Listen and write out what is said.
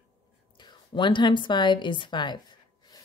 1 times 5 is 5.